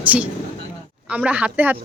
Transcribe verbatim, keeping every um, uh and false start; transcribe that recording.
আমরা হাঁটতে হাঁটতে।